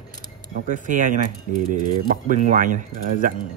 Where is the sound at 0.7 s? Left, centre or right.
Right.